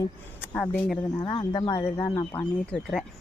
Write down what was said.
அப்படிங்கிறதுனால அந்த மாதிரி தான் நான் பண்ணிகிட்ருக்கிறேன்.